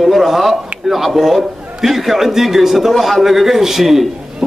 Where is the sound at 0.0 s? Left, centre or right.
Centre.